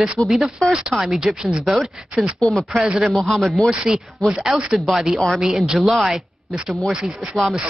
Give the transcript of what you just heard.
This will be the first time Egyptians vote since former President Mohamed Morsi was ousted by the army in July. Mr. Morsi's Islamist